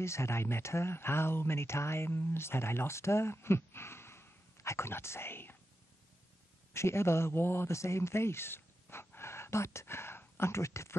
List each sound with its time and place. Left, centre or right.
0.0 s speech: left
6.7 s a man's voice: left